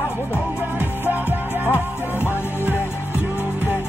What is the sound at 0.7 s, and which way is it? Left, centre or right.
Music, right.